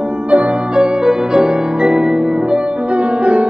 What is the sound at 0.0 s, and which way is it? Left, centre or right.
Music, right.